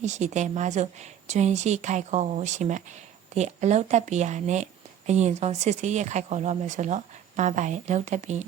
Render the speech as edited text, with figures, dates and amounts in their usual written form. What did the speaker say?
してまず巡視開口をします။ဒီအလုပ်တက်ပြီးတာနဲ့အရင်ဆုံးစစ်ဆေးရဲ့ခိုက်ခေါ်တော့မယ်ဆိုတော့မှားပါတယ်အလုပ်တက်ပြီး။